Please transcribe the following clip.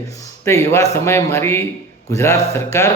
તો એવા સમયે મારી ગુજરાત સરકાર.